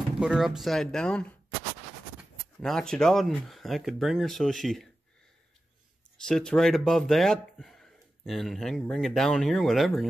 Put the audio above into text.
Put her upside down, notch it out, and I could bring her so she sits right above that, and I can bring it down here, whatever.